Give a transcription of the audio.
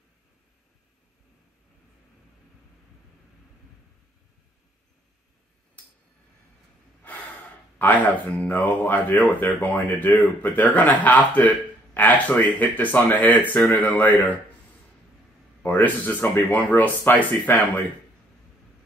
I have no idea what they're going to do, but they're going to have to actually hit this on the head sooner than later. Or this is just going to be one real spicy family.